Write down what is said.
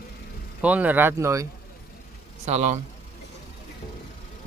Полный родной salon.